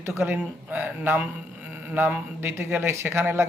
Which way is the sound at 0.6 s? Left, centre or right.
Right.